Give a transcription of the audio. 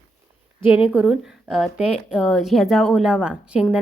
जेणेकरून ते ह्याचा ओलावा शेंगदाणा.